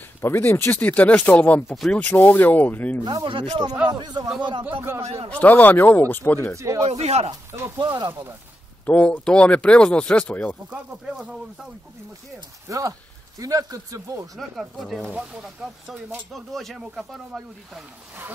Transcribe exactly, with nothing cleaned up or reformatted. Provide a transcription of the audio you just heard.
Pa vidim, čistite nešto, ali vam poprilično ovdje ovo, Ne može ništa. Evo, da vam pokažem. Šta vam je ovo, gospodine? Ovo je lihara. Evo para, bolan. To, to vam je prevozno sredstvo, jel? Ma kako prevozno, ovo samo i kupimo cijenu. Ja, i nekad se bož. Nekad odemo ovako na kafu s ovima, dok dođemo u kafanu, ljudi trajno.